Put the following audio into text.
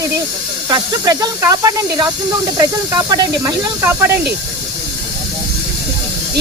ఇది ఫస్ట్ ప్రజలను కాపాడండి, రాష్ట్రంలో ఉండే ప్రజలను కాపాడండి, మహిళలను కాపాడండి.